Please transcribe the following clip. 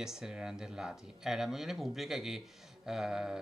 Essere randellati. È l'opinione pubblica che